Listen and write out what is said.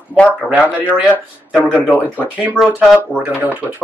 mark around that area. Then we're going to go into a Cambro tub, or we're going to go into a